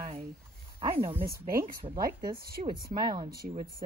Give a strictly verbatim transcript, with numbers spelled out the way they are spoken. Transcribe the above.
I know Miss Banks would like this. She would smile and she would say,